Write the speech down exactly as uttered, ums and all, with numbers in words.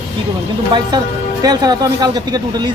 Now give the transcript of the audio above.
কী করবেন? কিন্তু bike sir, তেল ছাড়া তো আমি কালকে থেকে টোটালি।